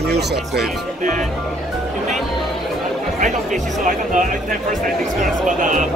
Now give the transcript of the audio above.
News update. I don't fish, so I don't know. I don't have first-hand experience, but.